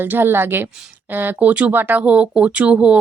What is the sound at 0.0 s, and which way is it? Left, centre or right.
A woman's voice, right.